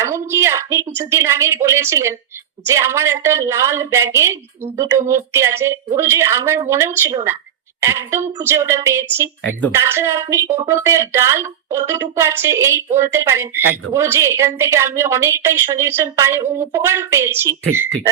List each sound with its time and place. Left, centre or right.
0.0 s a woman's voice: centre
13.6 s speech: right
13.9 s a woman's voice: centre